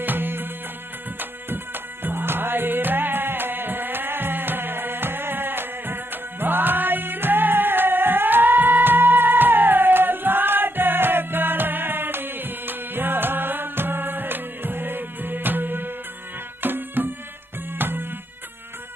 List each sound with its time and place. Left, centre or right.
0.0 s music: right
1.5 s music: right